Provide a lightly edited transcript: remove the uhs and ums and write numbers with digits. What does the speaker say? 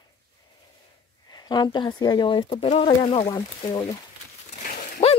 Antes hacía yo esto, pero ahora ya no aguanto, creo yo. Bueno.